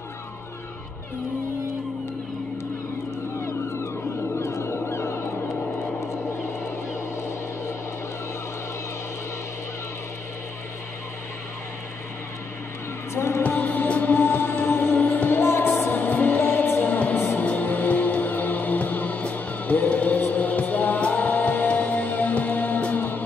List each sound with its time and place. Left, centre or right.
3.3 s vehicle: left
4.4 s music: left
6.6 s vehicle: left
13.1 s music: left
13.4 s music: left